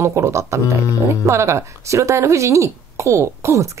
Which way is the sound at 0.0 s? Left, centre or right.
Right.